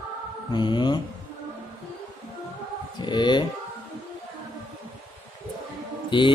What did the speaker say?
Nih. Oke. Di.